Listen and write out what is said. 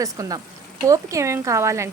వేసుకుందాం. పోపుకి ఏమేమి కావాలంటే.